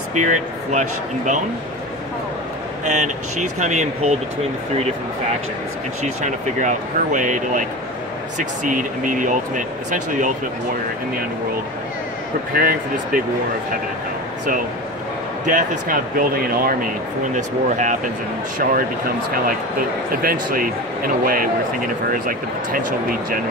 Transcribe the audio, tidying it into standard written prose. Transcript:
Spirit, flesh, and bone. And she's kind of being pulled between the three different factions, and she's trying to figure out her way to like succeed and be the ultimate, essentially the ultimate warrior in the underworld, preparing for this big war of heaven and hell. So Death is kind of building an army for when this war happens, and Shard becomes kind of like eventually, in a way, we're thinking of her as like the potential lead general.